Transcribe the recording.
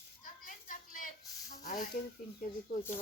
2.5 KG 3 KG কইতে।